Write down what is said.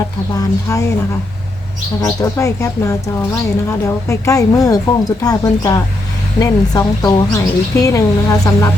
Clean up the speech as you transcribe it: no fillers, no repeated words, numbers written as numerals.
รัฐบาลไทยนะคะ จดไว้แคปหน้าจอไว้นะคะ เดี๋ยวใกล้ๆมือโค้งสุดท้ายเพิ่นจะเน้นสองโตวให้อีกที่หนึ่งนะคะสำหรับ